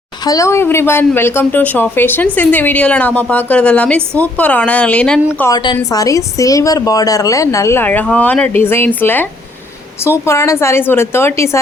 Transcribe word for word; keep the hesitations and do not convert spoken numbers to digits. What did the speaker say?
Hello everyone, welcome to Shah Fashions. இந்த வீடியோவில் நாம் பார்க்குறது எல்லாமே சூப்பரான linen cotton saree, silver பார்டரில் நல்ல அழகான டிசைன்ஸில் சூப்பரான சாரீஸ். ஒரு தேர்ட்டி.